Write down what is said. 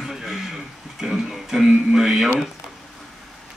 Ten nuėjau.